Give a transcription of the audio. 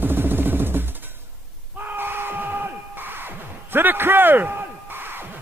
To the crew.